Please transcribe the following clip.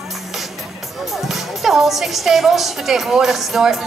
De Holsig Stables, vertegenwoordigd door